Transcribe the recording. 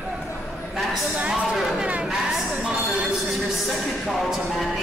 Max Mager, Max Mager, this is your second call to mat.